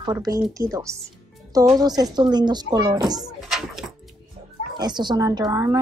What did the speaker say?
Por 22. Todos estos lindos colores. Estos son Under Armour.